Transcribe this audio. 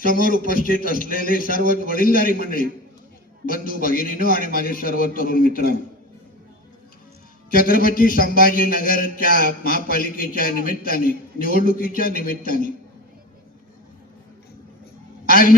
समोर उपस्थित असलेले सर्व वडीलधारी मंडळी, बंधू भगिनीनो आणि माझे सर्व तरुण मित्रांनो, छत्रपती संभाजीनगरच्या महापालिकेच्या निमित्ताने, निवडणुकीच्या निमित्ताने आज.